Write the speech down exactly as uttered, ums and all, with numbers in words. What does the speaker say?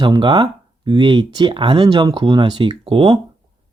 점과 위에 있지 않은 점 구분할 수 있고.